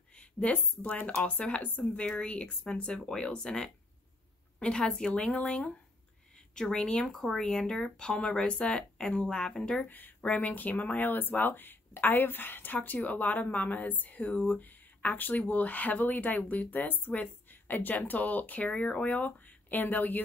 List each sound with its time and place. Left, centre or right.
0.5 s speech: left
9.8 s speech: left
19.0 s speech: left